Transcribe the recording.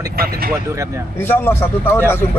Nikmatin buah duriannya. Insya Allah 1 tahun langsung.